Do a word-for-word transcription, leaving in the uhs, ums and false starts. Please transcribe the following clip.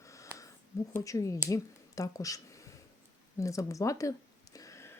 Ну, хочу її також не забувати.